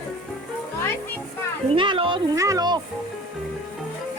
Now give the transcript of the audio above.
110 บาท ถุง 5 โล ถุง 5 โล